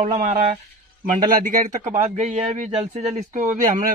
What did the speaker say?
Problem आ रहा है। मंडल अधिकारी तक बात गई है, अभी जल्द से जल्द इसको भी हमने।